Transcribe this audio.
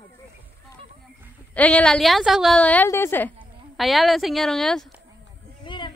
En el Alianza ha jugado él, dice. Allá le enseñaron eso.